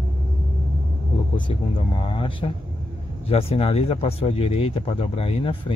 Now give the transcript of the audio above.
Colocou segunda marcha. Já sinaliza para sua direita para dobrar aí na frente.